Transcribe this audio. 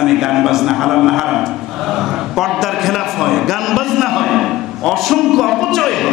গান বাজনা হালাল না হারাম? পর্দার খেলাফ হয়, গান বাজনা হয়, অসংখ্য অপচয় হয়।